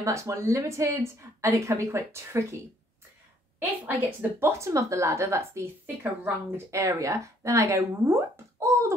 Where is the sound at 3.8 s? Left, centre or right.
Right.